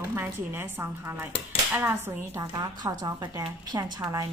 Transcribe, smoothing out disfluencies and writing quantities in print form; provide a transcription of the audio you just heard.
မှန်းခြေနဲ့စောင်းထားလိုက်။ အဲ့ဒါဆိုရင် ဒါကခေါက်ကြောင်းပတန်ဖြန့်ချလိုက်။